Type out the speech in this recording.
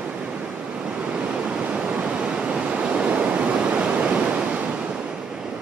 (no speech)